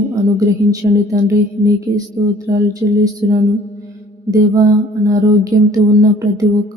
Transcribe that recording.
అనుగ్రహించండి తండ్రి. నీకే స్తోత్రాలు చెల్లిస్తున్నాను. దేవా, అనారోగ్యంతో ఉన్న ప్రతి ఒక్క